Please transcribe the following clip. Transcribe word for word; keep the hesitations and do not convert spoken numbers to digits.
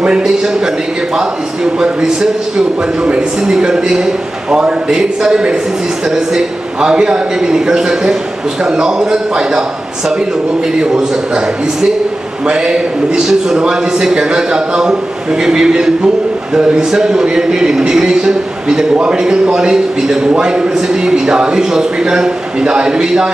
Documentation करने के बाद इसके ऊपर रिसर्च के ऊपर जो मेडिसिन निकलते हैं और ढेर सारे मेडिसिन इस तरह से आगे आके भी निकल सकते हैं, उसका लॉन्ग रन फ़ायदा सभी लोगों के लिए हो सकता है। इसलिए मैं मिनिस्टर सोनोवाल जी से कहना चाहता हूँ, क्योंकि we will do the research oriented integration with the Goa Medical College, with the Goa University, with the Ayush Hospital, with the Ayurveda.